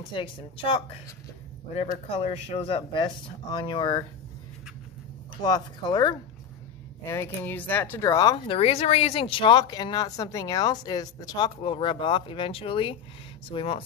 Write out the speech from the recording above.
Take some chalk, whatever color shows up best on your cloth color, and we can use that to draw. The reason we're using chalk and not something else is the chalk will rub off eventually, so we won't.